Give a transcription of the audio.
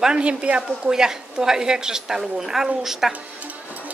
Vanhimpia pukuja 1900-luvun alusta.